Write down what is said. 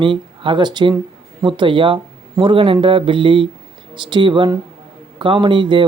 Augustine, Muthiah, Murugan என்ற பில்லி, Stephen, Gamini.